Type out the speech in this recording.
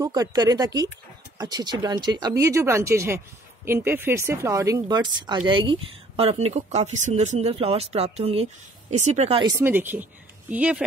को कट करें ताकि अच्छी अच्छी ब्रांचेज, अब ये जो ब्रांचेज हैं इन पे फिर से फ्लावरिंग बड्स आ जाएगी और अपने को काफ़ी सुंदर सुंदर फ्लावर्स प्राप्त होंगे। इसी प्रकार इसमें देखिए ये।